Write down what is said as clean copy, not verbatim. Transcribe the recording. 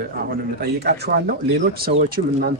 አሁንም እጠይቃችኋለሁ። ሌሎች ሰዎችም እናንተ